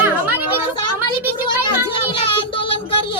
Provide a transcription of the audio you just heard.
અમારી બીજું કઈ માંગણી નથી. આંદોલન કરીએ.